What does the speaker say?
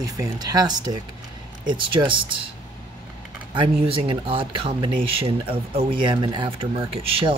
Fantastic. It's just I'm using an odd combination of OEM and aftermarket shell.